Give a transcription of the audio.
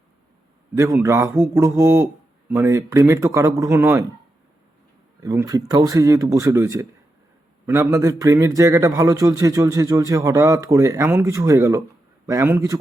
দেখুন, রাহু গ্রহ মানে প্রেমের তো কারক গ্রহ নয়, এবং ফিফথ হাউসে যেহেতু বসে রয়েছে, মানে আপনাদের প্রেমের জায়গাটা ভালো চলছে চলছে চলছে, হঠাৎ করে এমন কিছু হয়ে গেল বা এমন কিছু।